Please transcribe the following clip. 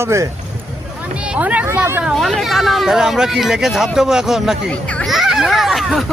হবে? অনেক মজা, অনেক আনন্দ। তাহলে আমরা কি লেকে ঝাঁপ দেবো এখন নাকি?